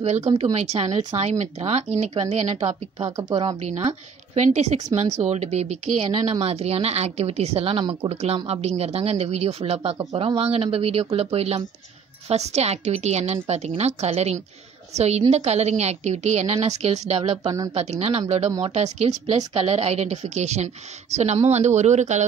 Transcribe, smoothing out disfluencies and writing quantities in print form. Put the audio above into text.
Welcome to my channel Sai Mithra. இன்றைக்கி வந்து என்ன டாபிக் பார்க்க போகிறோம் அப்படின்னா, 26 மந்த்ஸ் ஓல்டு பேபிக்கு என்னென்ன மாதிரியான ஆக்டிவிட்டீஸ் எல்லாம் நம்ம கொடுக்கலாம் அப்படிங்கிறதாங்க இந்த வீடியோ ஃபுல்லாக பார்க்க போகிறோம். வாங்க நம்ம வீடியோக்குள்ளே போயிடலாம். ஃபஸ்ட்டு ஆக்டிவிட்டி என்னன்னு பார்த்தீங்கன்னா கலரிங். ஸோ இந்த கலரிங் ஆக்டிவிட்டி என்னென்ன ஸ்கில்ஸ் டெவலப் பண்ணணும்னு பார்த்தீங்கன்னா, நம்மளோட motor skills plus colour identification. So நம்ம வந்து ஒரு ஒரு கலர்.